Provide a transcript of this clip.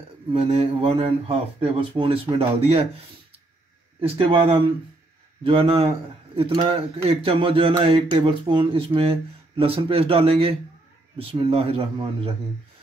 मैंने 1.5 table spoon इसमें डाल दिया है। इसके बाद हम जो है ना इतना एक चम्मच जो है ना 1 टेबल स्पून इसमें लहसुन पेस्ट डालेंगे। बिस्मिल्लाहिर्रहमानिर्रहीम।